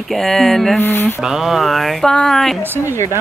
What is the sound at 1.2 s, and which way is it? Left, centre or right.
Speech, centre.